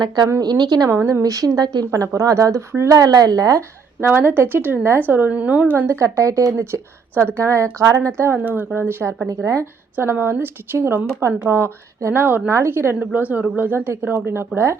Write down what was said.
வணக்கம். இன்றைக்கி நம்ம வந்து மிஷின் தான் க்ளீன் பண்ண போகிறோம். அதாவது ஃபுல்லாக எல்லாம் இல்லை, நான் வந்து தைச்சிட்டு இருந்தேன். ஸோ ஒரு நூல் வந்து கட் ஆகிட்டே இருந்துச்சு. ஸோ அதுக்கான காரணத்தை வந்து உங்களுக்கு கூட வந்து ஷேர் பண்ணிக்கிறேன். ஸோ நம்ம வந்து ஸ்டிச்சிங் ரொம்ப பண்ணுறோம், இல்லைன்னா ஒரு நாளைக்கு 2 ப்ளவுஸ் ஒரு ப்ளவுஸ் தான் தைக்கிறோம் அப்படின்னா கூட.